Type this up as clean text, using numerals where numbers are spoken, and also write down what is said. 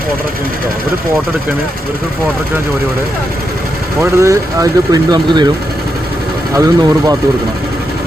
Photo എടുക്കുന്നുണ്ട് കേട്ടോ. ഇവർ ഫോട്ടോ എടുക്കാണ്, ഇവർക്ക് ഫോട്ടോ എടുക്കാൻ ജോലി ഇവിടെ. പോയത് അതിന്റെ പ്രിന്റ് നമുക്ക് തരും. അതിന് 100 ബാത്ത് കൊടുക്കണം.